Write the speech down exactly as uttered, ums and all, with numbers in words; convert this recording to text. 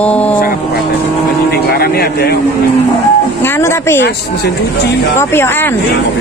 Sak kabupaten. Di Kelaran ini ada yang Nganu tapi mesin cuci. Kopyokan.